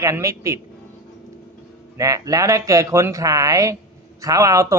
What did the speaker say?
กันไม่ติด นะแล้วถ้าเกิดคนขายเขาเอาตรง